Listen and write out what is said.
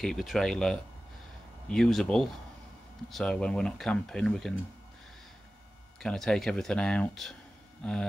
Keep the trailer usable, so when we're not camping we can kind of take everything out.